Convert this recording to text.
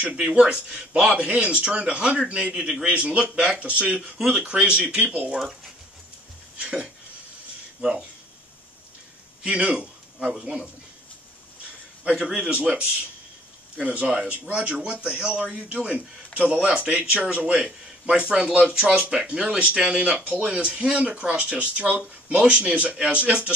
Should be worth. Bob Haynes turned 180 degrees and looked back to see who the crazy people were. Well, he knew I was one of them. I could read his lips and his eyes. Roger, what the hell are you doing? To the left, 8 chairs away, my friend Les Trosbeck, nearly standing up, pulling his hand across his throat, motioning as if to